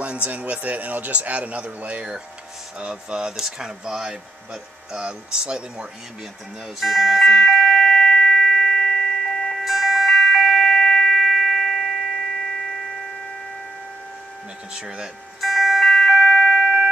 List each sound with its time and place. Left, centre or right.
0.0 s a man's voice: right
6.8 s music: centre
9.6 s music: centre
14.7 s speech: centre
15.4 s music: centre